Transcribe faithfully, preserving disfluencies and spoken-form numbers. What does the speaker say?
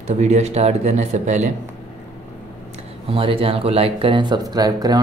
तो video start करने से पहले हमारे चैनल को लाइक करें, सब्सक्राइब करें।